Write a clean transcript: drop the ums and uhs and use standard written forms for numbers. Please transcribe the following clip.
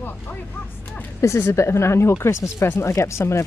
This is a bit of an annual Christmas present I get for someone every